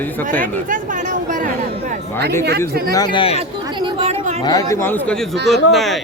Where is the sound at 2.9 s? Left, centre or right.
Centre.